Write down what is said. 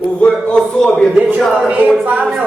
В особі Не депутата Ковальської чоловік, пане.